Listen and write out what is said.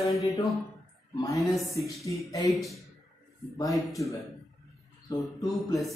72 minus 68 by 12. So 2 plus.